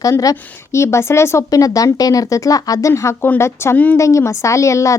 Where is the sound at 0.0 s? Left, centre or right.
Left.